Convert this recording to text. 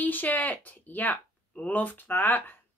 T-shirt, yep, loved that.